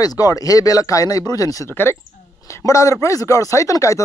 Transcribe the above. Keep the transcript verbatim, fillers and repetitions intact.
Praise God, ಹೇಬೆಲ ಕಾಯನ ಇಬ್ಬರು ಜನಿಸಿದ್ರು, correct? But ಆದರೆ praise God, ಸೈತನ್ ಕಾಯ್ತ.